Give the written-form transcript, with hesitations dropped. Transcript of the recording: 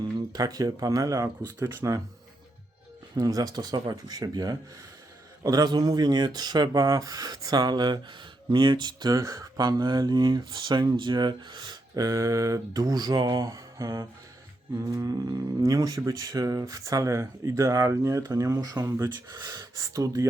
Takie panele akustyczne zastosować u siebie. Od razu mówię, nie trzeba wcale mieć tych paneli wszędzie dużo. Nie musi być wcale idealnie, to nie muszą być studia.